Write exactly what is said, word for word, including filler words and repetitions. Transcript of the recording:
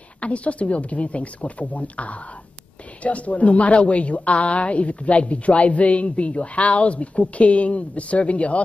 And it's just a way of giving thanks to God for one hour. No Just one hour. matter where you are, if you could like be driving, be in your house, be cooking, be serving your husband.